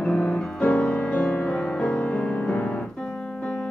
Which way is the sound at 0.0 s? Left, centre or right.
Left.